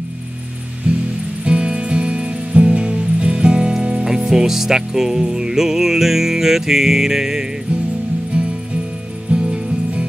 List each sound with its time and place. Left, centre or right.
0.9 s music: right
4.0 s music: centre
8.3 s music: right